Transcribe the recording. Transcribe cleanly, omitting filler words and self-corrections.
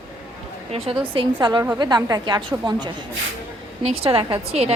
এটার সাথেও সেম সালোয়ার হবে, দামটা কি 850। নেক্সটটা দেখাচ্ছি, এটা।